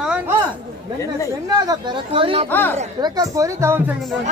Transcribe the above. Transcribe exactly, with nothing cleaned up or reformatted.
என்னை பெண்ணாக பெற கோரி பிறக்க கோரி தவம் செய்கின்றான்.